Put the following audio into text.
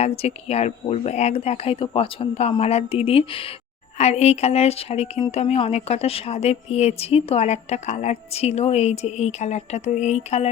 লাগছে কি আর বলবো, এক দেখাই তো পছন্দ আমার আর দিদির। আর এই কালারের শাড়ি কিন্তু আমি অনেক কটা স্বাদে পেয়েছি। তো আর একটা কালার ছিল এই যে এই কালারটা, তো এই কালার।